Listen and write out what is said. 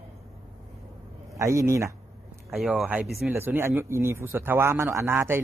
A yi nina. Ayo, hay bisimilla, so ni a ñoƴƴini fu, so tawama no a naatay.